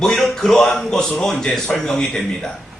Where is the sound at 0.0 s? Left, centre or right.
Centre.